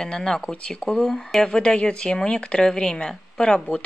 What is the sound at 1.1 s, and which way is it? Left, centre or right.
Speech, centre.